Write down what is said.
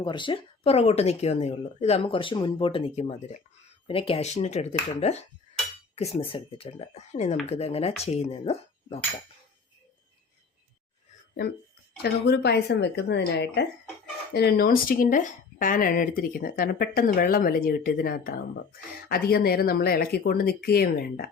കുറച്ച് പുറകോട്ട് നിൽക്കുമെന്നേ ഉള്ളൂ. ഇതാകുമ്പോൾ കുറച്ച് മുൻപോട്ട് നിൽക്കും മധുരം. പിന്നെ കാഷ്യൂനട്ട് എടുത്തിട്ടുണ്ട്, കിസ്മിസ് എടുത്തിട്ടുണ്ട്. ഇനി നമുക്കിത് എങ്ങനെ ചെയ്യുന്നതെന്ന് നോക്കാം. ചക്കക്കുരു പായസം വെക്കുന്നതിനായിട്ട് ഞാൻ നോൺ സ്റ്റിക്കിന്റെ പാനാണ് എടുത്തിരിക്കുന്നത്. കാരണം പെട്ടെന്ന് വെള്ളം വലിഞ്ഞ് കിട്ടും ഇതിനകത്താകുമ്പോൾ. അധികം നേരം നമ്മൾ ഇളക്കിക്കൊണ്ട് നിൽക്കുകയും വേണ്ട.